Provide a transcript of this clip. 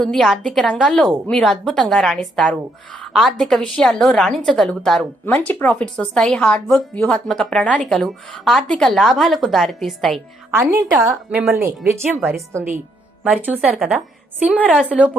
ఆర్థిక రంగాల్లో మీరు అద్భుతంగా రాణిస్తారు. ఆర్థిక విషయాల్లో రాణించగలుగుతారు. మంచి ప్రాఫిట్స్ వస్తాయి. హార్డ్ వర్క్, వ్యూహాత్మక ప్రణాళికలు ఆర్థిక లాభాలకు దారితీస్తాయి. అన్నింటా మిమ్మల్ని విజయం వరిస్తుంది. మరి చూశారు కదా, సింహరాశిలో.